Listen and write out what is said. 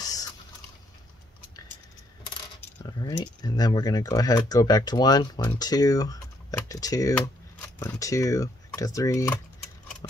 All right, and then we're going to go ahead, go back to 1, 1, 2, back to 2, 1, 2, back to 3, 1,